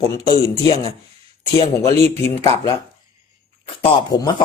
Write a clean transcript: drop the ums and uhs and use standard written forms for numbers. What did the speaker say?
ผมตื่นเที่ยงอะเที่ยงผมก็รีบพิมพ์กลับแล้ว ตอบผมมา